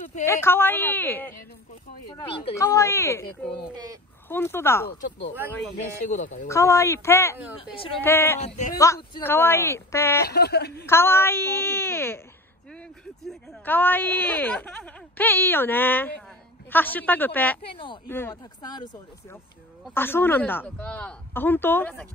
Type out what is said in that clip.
え、かわいい。ピンクです。かわいい。本当だ。ちょっと練習後だから。かわいい。ペ。ペ。わ、かわいい。ペ。かわいい。かわいい。ペいいよね。ハッシュタグペ。ペの色はたくさんあるそうですよ。あ、そうなんだ。あ、本当？